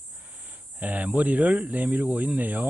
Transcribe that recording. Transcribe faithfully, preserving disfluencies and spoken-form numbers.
예, 머리를 내밀고 있네요.